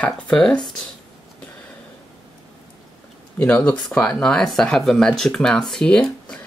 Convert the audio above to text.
Pack first. You know, it looks quite nice. I have a Magic Mouse here.